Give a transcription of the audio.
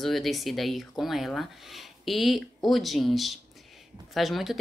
Eu decida ir com ela. E o jeans. Faz muito